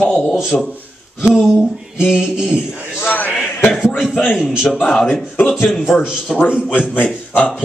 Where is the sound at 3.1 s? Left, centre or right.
Left.